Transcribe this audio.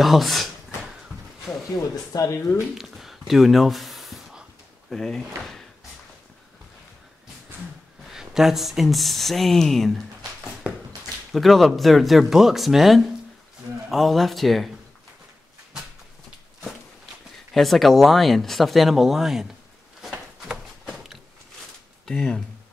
Dolls. So here with the study room. Dude, no way. That's insane. Look at all their books, man. Yeah. All left here. It's like a lion, stuffed animal lion. Damn.